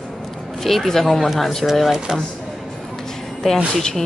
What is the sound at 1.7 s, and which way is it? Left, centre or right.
Speech, centre.